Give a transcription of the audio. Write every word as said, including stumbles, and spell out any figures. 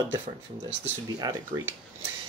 Different from this. This would be Attic Greek.